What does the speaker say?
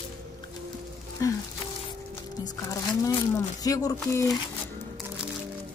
Изкарваме, имаме фигурки.